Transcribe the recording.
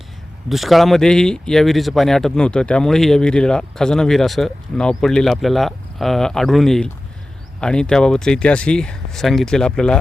दुष्काळामध्येही या विहिरीचं पाणी आटत नव्हतं, त्यामुळेही या विहिरीला खजाना विहीर असं नाव पडलेलं आपल्याला आढळून येईल आणि त्याबाबतचा इतिहासही सांगितलेला आपल्याला.